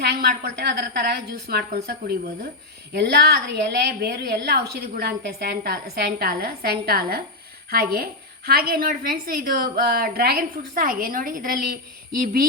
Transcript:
ಹ್ಯಾಂಗೆ ಮಾಡ್ಕೊಳ್ತೇವೆ ಅದರ ಥರ ಜ್ಯೂಸ್ ಮಾಡ್ಕೊಂಡು ಸಹ ಕುಡಿಬೋದು. ಎಲ್ಲ ಅದ್ರ ಎಲೆ, ಬೇರು ಎಲ್ಲ ಔಷಧಿ ಗುಣ ಅಂತೆ ಸ್ಯಾಂಟಾಲ್ ಹಾಗೆ. ಹಾಗೆ ನೋಡಿ ಫ್ರೆಂಡ್ಸ್, ಇದು ಡ್ರ್ಯಾಗನ್ ಫ್ರೂಟ್ ಸಹ ಹಾಗೆ ನೋಡಿ, ಇದರಲ್ಲಿ ಈ.